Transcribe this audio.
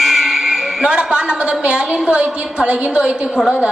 ನೋಡಪ್ಪ, ನಮ್ಮದ ಮ್ಯಾಲಿಂದು ಐತಿ, ತಳಗಿಂದು ಐತಿ ಕೊಡೋದ.